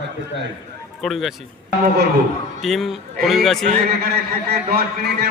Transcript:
Karuigachhi team Karuigachhi.